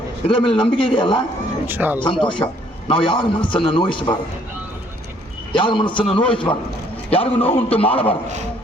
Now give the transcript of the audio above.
ಇದರ ಮೇಲೆ ನಂಬಿಕೆ ಇದೆಯಲ್ಲ, ಸಂತೋಷ. ನಾವು ಯಾರ ಮನಸ್ಸನ್ನು ನೋಯಿಸಬಾರದು, ಯಾರ ಮನಸ್ಸನ್ನು ನೋಯಿಸಬಾರದು, ಯಾರಿಗೂ ನೋವುಂಟು ಮಾಡಬಾರದು.